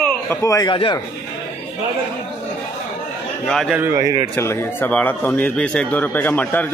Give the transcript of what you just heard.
पप्पू भाई गाजर, गाजर भी वही रेट चल रही है। सब आड़ा तो 19-20, 1-2 रुपये का मटर।